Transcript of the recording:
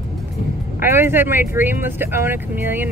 I always said my dream was to own a chameleon.